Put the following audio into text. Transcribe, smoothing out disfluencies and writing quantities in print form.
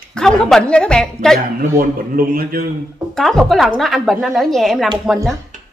Không có bệnh nha các bạn. Làm nó buồn bệnh luôn đó chứ. Có một cái lần đó anh bệnh, anh ở nhà em làm một mình đó.